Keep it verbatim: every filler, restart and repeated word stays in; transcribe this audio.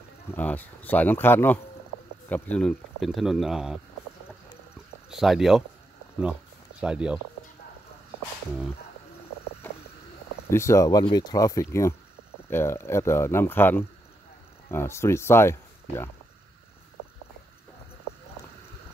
ອ່າ ສາຍນ້ຳຄານເນາະ ກັບຖະໜົນເປັນຖະໜົນອ່າສາຍດຽວເນາະ ສາຍດຽວອ່າ This uh, one way traffic here uh, at uh, Nam Khan uh, street side, yeah.